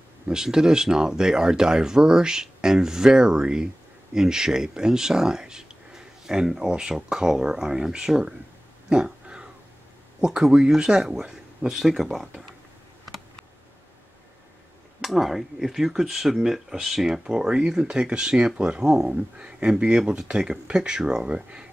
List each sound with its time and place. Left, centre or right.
0.3 s speech: centre
8.8 s dog: centre
10.2 s speech: centre
15.0 s speech: centre